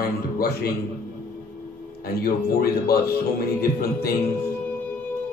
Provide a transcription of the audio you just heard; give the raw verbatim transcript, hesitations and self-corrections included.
Rushing, and you're worried about so many different things.